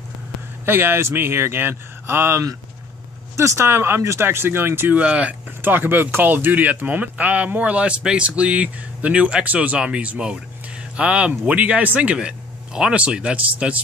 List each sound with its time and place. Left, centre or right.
0.7 s speech: right
5.0 s speech: centre